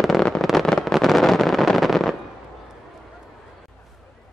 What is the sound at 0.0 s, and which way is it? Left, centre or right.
Fireworks, centre.